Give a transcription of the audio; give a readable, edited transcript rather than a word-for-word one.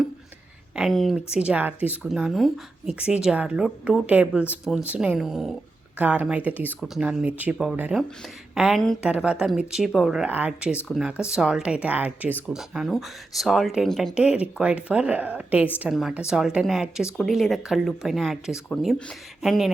And mixie jar తీసుకున్నాను. Mixie జార్లో 2 table spoons నేను కారం అయితే తీసుకుంటున్నాను, మిర్చి పౌడర్. అండ్ తర్వాత మిర్చి పౌడర్ యాడ్ చేసుకున్నాక సాల్ట్ అయితే యాడ్ చేసుకుంటున్నాను. సాల్ట్ ఏంటంటే required for taste అనమాట. సాల్ట్ అయినా యాడ్ చేసుకోండి, లేదా కళ్ళుప్పు అయినా యాడ్ చేసుకోండి. అండ్ నేను